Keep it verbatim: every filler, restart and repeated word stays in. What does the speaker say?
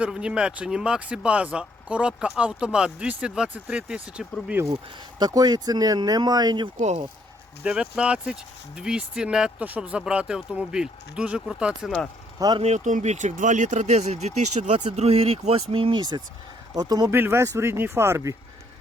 В Німеччині, Максі База, коробка автомат, двісті двадцять три тисячі пробігу. Такої ціни немає ні в кого. дев'ятнадцять двісті нетто, щоб забрати автомобіль. Дуже крута ціна. Гарний автомобільчик, два літра дизель, дві тисячі двадцять другий рік, восьмий місяць. Автомобіль весь в рідній фарбі.